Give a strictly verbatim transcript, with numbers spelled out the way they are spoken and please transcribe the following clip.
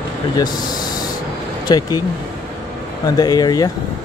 We're just checking on the area.